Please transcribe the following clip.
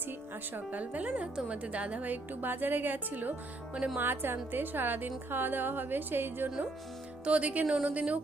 আর সকালবেলা না তোমাদের দাদাভাই একটু বাজারে গেছিলো, মানে মাছ আনতে, সারাদিন খাওয়া দাওয়া হবে সেই জন্য। তো ওদিকে ননদিনীও।